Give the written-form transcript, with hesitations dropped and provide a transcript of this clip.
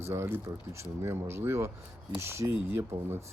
Взагалі практично неможливо. І ще є повноцінний.